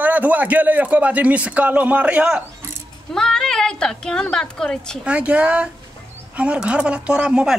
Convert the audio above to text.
धुआ गेलै एको बाजी मिस कॉलो मारै है। मारे है त केहन बात करै छी? आ गे हमर घर वाला तोरा मोबाइल।